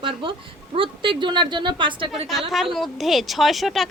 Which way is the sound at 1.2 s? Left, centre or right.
Right.